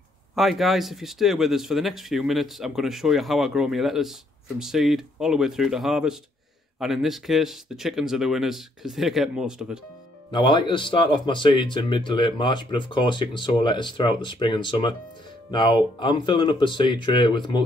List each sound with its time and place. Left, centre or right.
0.4 s speech: centre
10.3 s speech: centre